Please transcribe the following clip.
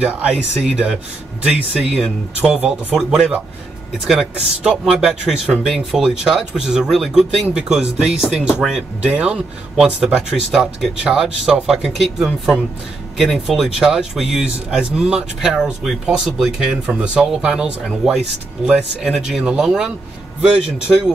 to AC to DC and 12 volt to 40, whatever. It's going to stop my batteries from being fully charged, which is a really good thing because these things ramp down once the batteries start to get charged. So if I can keep them from getting fully charged, we use as much power as we possibly can from the solar panels and waste less energy in the long run. Version 2